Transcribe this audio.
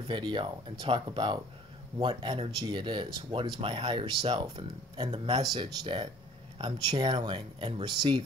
Video and talk about what energy it is, what is my higher self, and the message that I'm channeling and receiving.